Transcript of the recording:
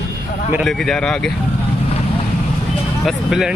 मेरा लेके जा रहा आगे।